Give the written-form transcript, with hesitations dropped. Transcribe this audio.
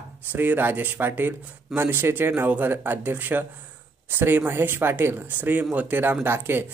श्री राजेश पाटील, मनसेचे नवघर अध्यक्ष श्री महेश पाटील, श्री मोतीराम डाके.